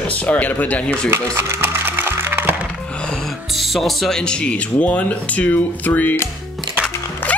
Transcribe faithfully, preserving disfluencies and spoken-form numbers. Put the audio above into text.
All right, gotta put it down here so we can both see it. Salsa and cheese. One, two, three.